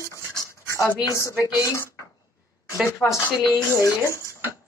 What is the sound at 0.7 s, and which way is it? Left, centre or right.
Speech, left.